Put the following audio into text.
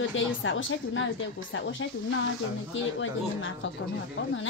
Ces yus xav ua saib tus no, yus tias kuv xav ua saib tus no ces nws cia li ua ces nws mam qhov kom nws mam paub no na.